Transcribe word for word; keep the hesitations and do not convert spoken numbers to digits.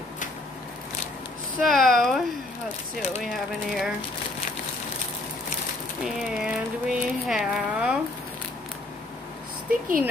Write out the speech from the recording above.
So, let's see what we have in here. And we have sticky